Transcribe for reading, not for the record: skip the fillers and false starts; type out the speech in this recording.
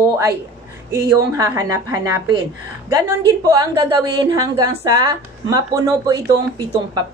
Ay iyong hahanap-hanapin. Ganon din po ang gagawin hanggang sa mapuno po itong 7